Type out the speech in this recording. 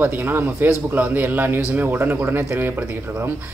பார்த்தீங்கன்னா நம்ம ஃபேஸ்புக்கில் வந்து எல்லா நியூஸுமே உடனுக்குடனே தெரியப்படுத்திக்கிட்டு இருக்கிறோம்.